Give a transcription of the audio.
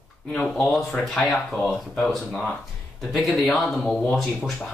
You know, oars for a kayak or like a boat or something like that. The bigger they are, the more water you push behind.